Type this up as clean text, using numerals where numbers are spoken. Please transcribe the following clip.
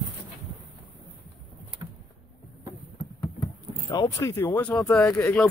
Ja, opschieten jongens, want ik loop.